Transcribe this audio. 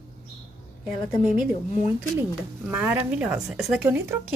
Ela também me deu, muito linda, maravilhosa. Essa daqui eu nem troquei.